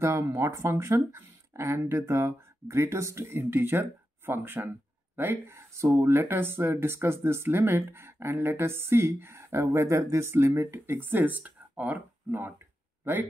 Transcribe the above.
The mod function and the greatest integer function, right? So let us discuss this limit and let us see whether this limit exists or not, right?